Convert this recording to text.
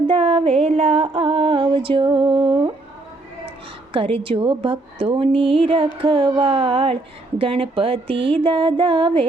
દાદા વેલા આવજો. કરજો ભક્તોની રખવાળ, ગણપતિ દાદા.